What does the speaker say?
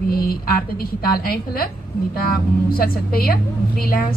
Di arte digital eigenlijk. Mi ta un ZZP'er, un freelancer.